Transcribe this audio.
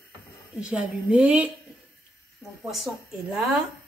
J'ai allumé. Mon poisson est là.